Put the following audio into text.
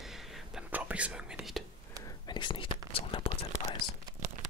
Dann droppe ich es irgendwie nicht, wenn ich es nicht zu 100% weiß.